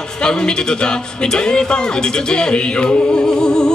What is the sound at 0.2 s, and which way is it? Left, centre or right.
A woman's voice, centre.